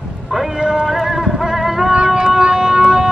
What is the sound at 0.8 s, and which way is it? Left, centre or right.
Music, centre.